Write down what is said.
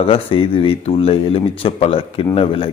செய்து வைத்துள்ள எலுமிச்சப்பழ கிண்ண விளக்கு.